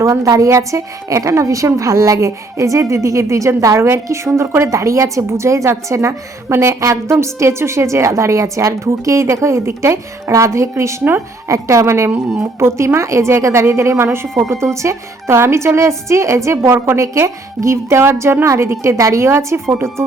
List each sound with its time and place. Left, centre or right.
0.0 s a woman's voice: right